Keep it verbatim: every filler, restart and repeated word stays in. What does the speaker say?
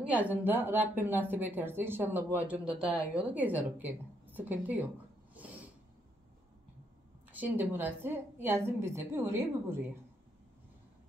Yazında Rabbim nasip ederse inşallah bu acımda daha iyi olur, gezerik gene. Sıkıntı yok. Şimdi burası yazın bize, bir oraya bir buraya.